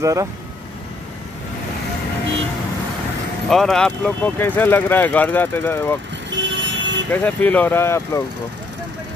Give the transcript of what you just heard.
जरा। और आप लोग को कैसे लग रहा है घर जाते वक्त, कैसे फील हो रहा है आप लोगों को?